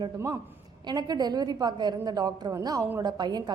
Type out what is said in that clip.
சொல்லட்டுமா? எனக்கு டெலிவரி பார்க்க இருந்த டாக்டர் வந்து அவங்களோட பையன்.